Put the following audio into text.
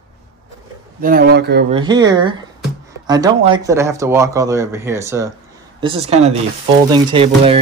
Then I walk over here. I don't like that I have to walk all the way over here. So this is kind of the folding table area.